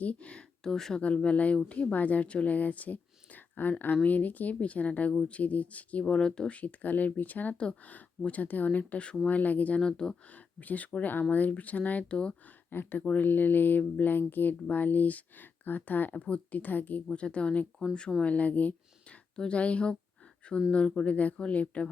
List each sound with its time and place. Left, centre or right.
0.0 s speech: left
1.0 s speech: left
6.6 s speech: left
10.3 s speech: left
12.7 s speech: left
17.1 s speech: centre